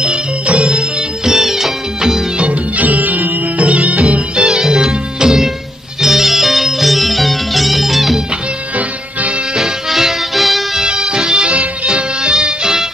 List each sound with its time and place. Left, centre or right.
0.5 s music: right
1.2 s music: centre
2.4 s music: right
4.5 s music: centre
9.6 s music: centre
10.8 s music: centre
11.5 s music: right
11.9 s music: right